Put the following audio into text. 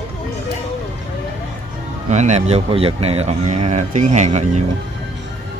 Mấy anh em vô khu vực này còn nghe tiếng Hàn là nhiều.